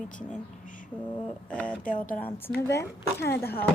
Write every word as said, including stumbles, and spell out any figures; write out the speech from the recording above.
Beauty'nin şu e, deodorantını ve bir tane daha.